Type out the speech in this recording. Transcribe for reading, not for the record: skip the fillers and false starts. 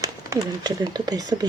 Nie wiem, czy bym tutaj sobie